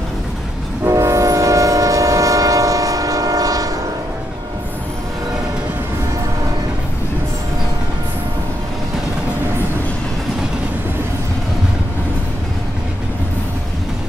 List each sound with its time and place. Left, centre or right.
0.8 s train: right